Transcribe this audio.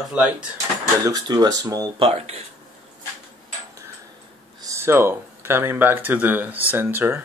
Of light that looks to a small park. So, coming back to the center.